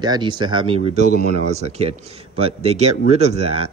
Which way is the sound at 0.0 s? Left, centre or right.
Centre.